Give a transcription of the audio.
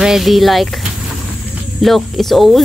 Already, like, look, it's old.